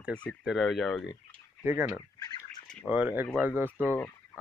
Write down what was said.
सीखते रह जाओगे, ठीक है ना। और एक बार दोस्तों।